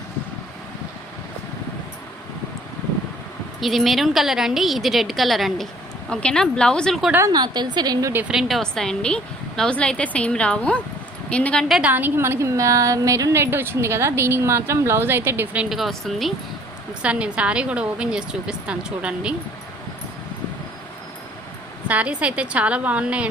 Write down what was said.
ఇది maroon colour అండి, ఇది రెడ్ కలర్ అండి. ఓకేనా? బ్లౌజులు కూడా నాకు తెలిసి రెండు డిఫరెంటే వస్తాయండి. బ్లౌజులు అయితే సేమ్ రావు, ఎందుకంటే దానికి మనకి మెరూన్ రెడ్ వచ్చింది కదా, దీనికి మాత్రం బ్లౌజ్ అయితే డిఫరెంట్గా వస్తుంది. ఒకసారి నేను శారీ కూడా ఓపెన్ చేసి చూపిస్తాను చూడండి. శారీస్ అయితే చాలా బాగున్నాయండి.